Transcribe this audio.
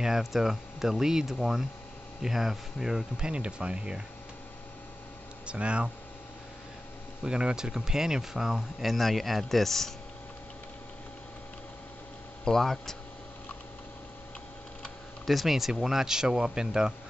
Have the lead one, you have your companion defined here. So now we're gonna go to the companion file, and now you add this blocked. This means it will not show up in the